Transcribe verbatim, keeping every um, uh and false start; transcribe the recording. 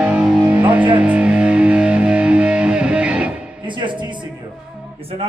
Not yet. He's just teasing you. It's another.